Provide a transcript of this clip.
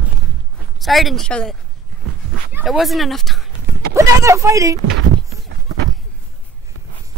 Sorry I didn't show that. There wasn't enough time. But now they're fighting.